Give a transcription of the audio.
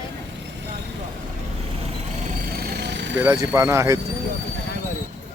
बेलाची पानं आहेत.